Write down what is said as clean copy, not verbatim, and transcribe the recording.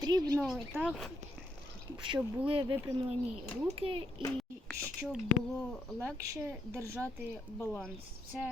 Потрібно так, щоб були випрямлені руки і щоб було легше держати баланс. Це